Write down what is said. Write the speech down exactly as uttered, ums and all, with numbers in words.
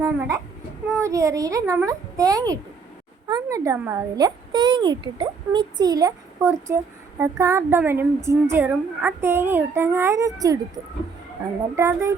നമ്മുടെ മോരുകറിയിൽ നമ്മൾ തേങ്ങ ഇട്ടു. എന്നിട്ട് നമ്മളതിൽ തേങ്ങ ഇട്ടിട്ട് മിക്സിയിൽ കുറച്ച് കാർഡമനും ജിഞ്ചറും ആ തേങ്ങയിട്ട് അങ്ങ് അരച്ചെടുത്തു. എന്നിട്ടത്.